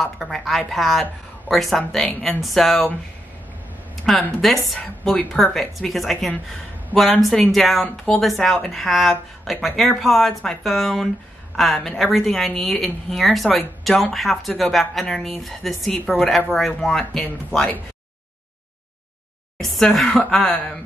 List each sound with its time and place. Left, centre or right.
0.0 s speech: centre
3.9 s speech: centre
19.6 s speech: centre